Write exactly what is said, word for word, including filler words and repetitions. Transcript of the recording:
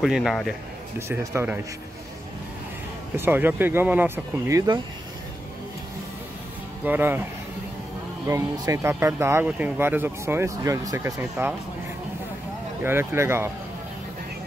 Culinária desse restaurante. Pessoal, já pegamos a nossa comida. Agora vamos sentar perto da água. Tem várias opções de onde você quer sentar. E olha que legal.